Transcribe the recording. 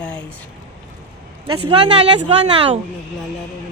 Guys. Let's go na, let's go now. Naglalaro.